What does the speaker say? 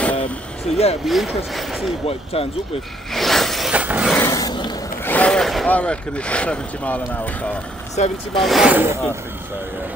So yeah, it'll be interesting to see what it turns up with. I reckon it's a 70 mile an hour car. 70 mile an hour, you reckon? I think so, yeah.